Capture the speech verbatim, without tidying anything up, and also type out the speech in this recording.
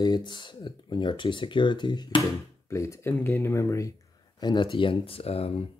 It when you're three security, you can play it and gain the memory, and at the end, um,